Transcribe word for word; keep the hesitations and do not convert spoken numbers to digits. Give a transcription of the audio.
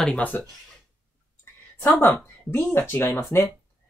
ります。さんばん、B が違いますね。